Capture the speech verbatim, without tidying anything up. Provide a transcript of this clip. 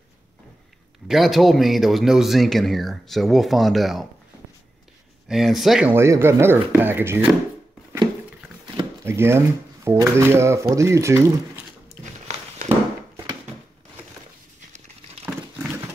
Guy told me there was no zinc in here, so we'll find out. And secondly, I've got another package here. Again, for the, uh, for the YouTube.